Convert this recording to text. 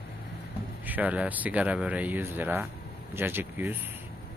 Şöyle sigara böreği 100 lira. Cacık 100.